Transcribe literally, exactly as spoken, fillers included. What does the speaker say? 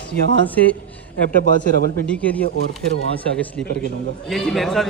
यहाँ से एबटाबाद से रावलपिंडी के लिए और फिर वहाँ से आगे स्लीपर के लूँगा। ये जी मेरे साथ।